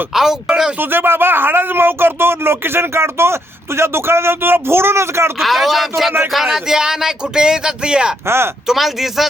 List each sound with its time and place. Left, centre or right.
0.1 s speech: centre
0.8 s a man's voice: right
5.4 s speech: centre
8.6 s speech: centre